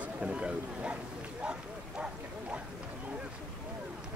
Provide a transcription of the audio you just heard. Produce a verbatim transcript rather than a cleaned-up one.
Gonna go.